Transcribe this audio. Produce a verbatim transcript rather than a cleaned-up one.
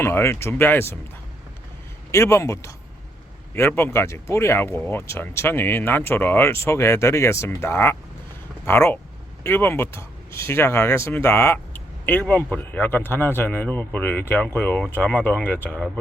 오늘 준비하였습니다. 일 번부터 열 번까지 뿌리하고 천천히 난초를 소개해 드리겠습니다. 바로 일 번부터 시작하겠습니다. 일 번 뿌리, 약간 탄한색은 일 번 뿌리 이렇게 않고요. 자마도 한 개 잘.